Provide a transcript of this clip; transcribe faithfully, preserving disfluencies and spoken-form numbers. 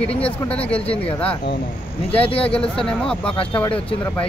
Cheating చేసుకుంటేనే గెలిచింది కదా. అవును. నిజాయితీగా గెలుస్తేనేమో అబ్బా కష్టపడి వచ్చిందిరా పైకి.